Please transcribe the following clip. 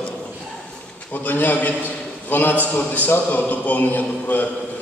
Подання від 12.10 доповнення до проекту.